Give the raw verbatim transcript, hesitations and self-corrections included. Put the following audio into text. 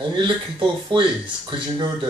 And you're looking both ways, 'cause you know that.